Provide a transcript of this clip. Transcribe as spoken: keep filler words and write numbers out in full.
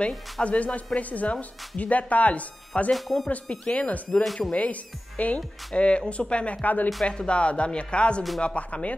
Às vezes nós precisamos de detalhes, fazer compras pequenas durante o mês em é, um supermercado ali perto da, da minha casa, do meu apartamento.